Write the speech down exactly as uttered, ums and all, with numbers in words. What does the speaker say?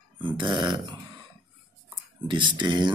The distance.